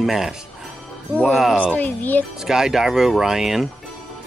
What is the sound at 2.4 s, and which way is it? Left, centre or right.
Speech, centre.